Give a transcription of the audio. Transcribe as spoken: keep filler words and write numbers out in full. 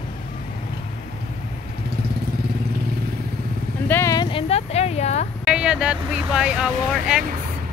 And then in that area, area that we buy our eggs.